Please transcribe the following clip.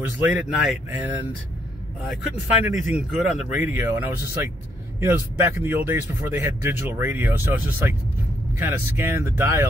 Was late at night and I couldn't find anything good on the radio, and I was just like, you know, it was back in the old days before they had digital radio, so I was just like kind of scanning the dial.